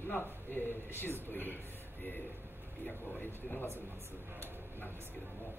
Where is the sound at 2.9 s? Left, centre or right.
Left.